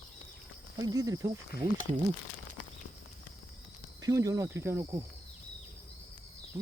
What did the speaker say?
아니, 니들이 배고플 게 뭐 있어. 비 온 지 얼마 되지 않았고.